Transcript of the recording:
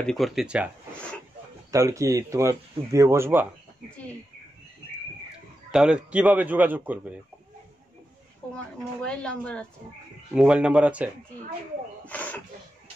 শাদী করতে চায়, তাহলে কি তোমার বিয়ে বসবা? জি। তাহলে কিভাবে যোগাযোগ করবে? মোবাইল নাম্বার আছে। মোবাইল নাম্বার আছে? জি।